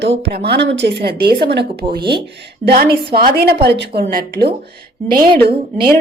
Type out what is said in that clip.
ప్రమాణము చేసిన దేశమునకు పోయి దాన్ని స్వాధీనపరుచుకున్నట్లు నేడు నేను.